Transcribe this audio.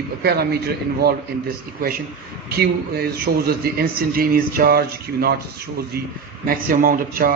Parameter involved in this equation. Q shows us the instantaneous charge, Q naught shows the maximum amount of charge.